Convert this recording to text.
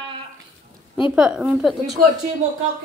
Let me put the. We've got two more.